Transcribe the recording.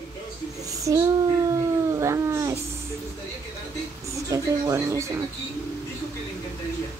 Sí, vamos. Es que soy buenísimo.